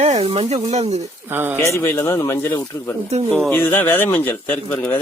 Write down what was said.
மஞ்சள் உள்ள இருந்தது. கேரி பையில தான் இந்த மஞ்சளே விட்டுருக்கு பாருங்க. இதுதான் விதை மஞ்சள். தெருக்கு பாருங்க. விதை.